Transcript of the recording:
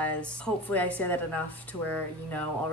Hopefully I say that enough to where you know already.